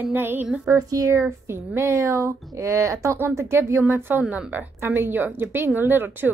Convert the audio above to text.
Name, birth year, female. Yeah, I don't want to give you my phone number. I mean, you're being a little too